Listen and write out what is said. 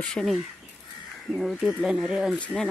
யூடியூப்பில் நிறைய வந்துச்சுன்னா.